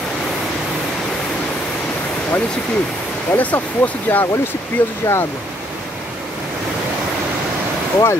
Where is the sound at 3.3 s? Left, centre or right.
Left.